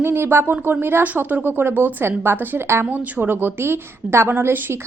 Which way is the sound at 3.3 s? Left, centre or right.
Right.